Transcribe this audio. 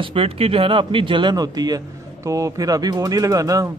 Spirit की जो है ना अपनी जलन होती है, तो फिर अभी वो नहीं लगाना।